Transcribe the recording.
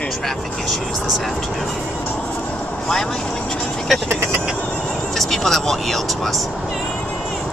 Traffic issues this afternoon. Why am I having traffic issues? Just people that won't yield to us.